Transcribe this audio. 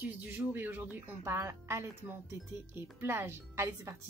Du jour et aujourd'hui on parle allaitement, tétée et plage. Allez, c'est parti.